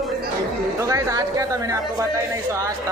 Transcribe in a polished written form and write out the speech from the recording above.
तो गाइस आज क्या था मैंने आपको बताया नहीं, तो आज था।